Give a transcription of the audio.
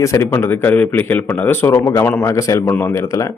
சரி பண்ணுறதுக்கு கருவேப்பிலை ஹெல்ப் பண்ணாது. ஸோ ரொம்ப கவனமாக செயல்படணும் அந்த இடத்துல.